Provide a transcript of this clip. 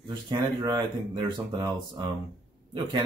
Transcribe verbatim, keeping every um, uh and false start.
There's Canada Dry. I think there's something else. Um, you know, Canada.